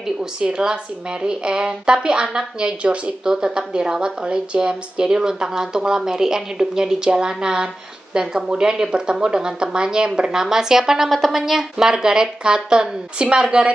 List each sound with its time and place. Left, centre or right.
0.2 s a woman's voice: centre
11.1 s speech: centre
11.4 s a woman's voice: centre